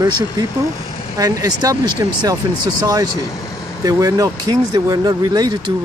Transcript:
Commercial people and established themselves in society. They were not kings, they were not related to